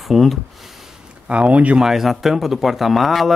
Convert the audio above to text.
Fundo. Aonde mais? Na tampa do porta-mala.